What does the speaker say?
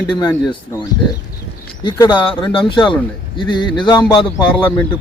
Demand చేస్తున్నాం అంటే ఇక్కడ రెండు అంశాలు ఉన్నాయి. ఇది నిజామాబాద్ పార్లమెంటు.